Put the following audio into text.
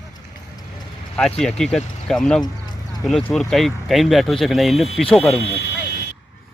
સાચી હકીકત કે અમને પેલો ચોર કઈ કઈ બેઠો છે કે નહીં, એનો પીછો કરું હું.